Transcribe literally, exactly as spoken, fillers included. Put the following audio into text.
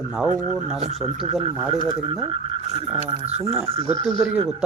ನಾವು ನಮ್ಮ ಸ್ವಂತದಲ್ಲಿ ಮಾಡಿರೋದ್ರಿಂದ ಸುಮ್ಮನೆ ಗೊತ್ತಿಲ್ಲದವ್ರಿಗೆ ಗೊತ್ತಾಗುತ್ತೆ.